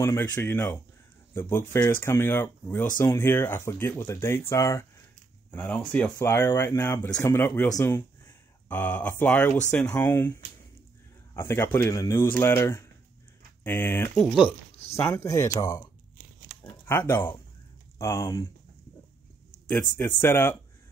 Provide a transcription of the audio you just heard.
Want to make sure you know the book fair is coming up real soon here. I forget what the dates are, and I don't see a flyer right now, but it's coming up real soon. A flyer was sent home. I think I put it in a newsletter. And, oh, look, Sonic the Hedgehog, hot dog. It's set up.